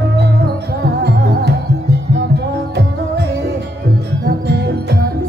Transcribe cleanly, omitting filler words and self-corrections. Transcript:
Apa kowe?